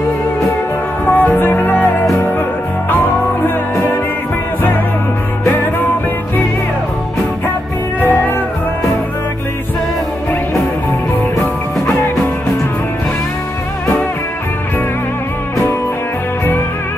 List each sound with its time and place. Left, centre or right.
1.0 s music: left
3.4 s music: left
5.5 s music: left
8.0 s music: left